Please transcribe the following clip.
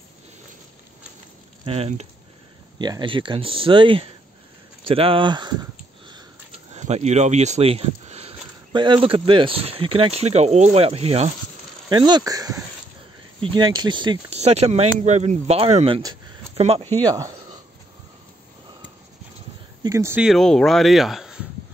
And yeah, as you can see, ta-da! But you'd obviously, but look at this. You can actually go all the way up here, and look, you can actually see such a mangrove environment from up here. You can see it all right here.